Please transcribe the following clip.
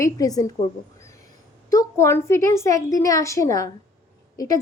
Present করব। তো confidence একদিনে আসে না, এটা।